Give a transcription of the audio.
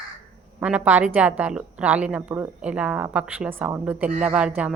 మన పారిజాతాలు రాలినప్పుడు ఎలా పక్షుల సౌండ్, తెల్లవారుజామున.